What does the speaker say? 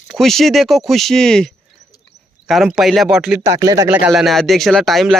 खुशी देखो खुशी, कारण पहिल्या बॉटलीत टाकल्या टाकल्या काढला नाही, अध्यक्षाला टाइम.